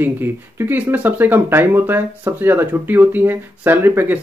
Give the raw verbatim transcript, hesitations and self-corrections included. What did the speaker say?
की, क्योंकि इसमें सबसे कम टाइम होता है, सबसे ज्यादा छुट्टी होती है, सैलरी पैकेज।